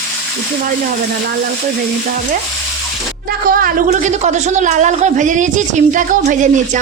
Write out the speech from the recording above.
একটু ভাজলে হবে না, লাল লাল করে ভেজে নিতে হবে। দেখো আলুগুলো কিন্তু কত সুন্দর লাল লাল করে ভেজে নিয়েছি, সিমটাকেও ভেজে নিয়েছি।